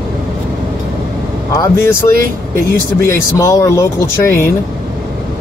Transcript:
Obviously, it used to be a smaller local chain.